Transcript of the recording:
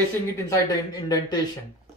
Placing it inside the indentation.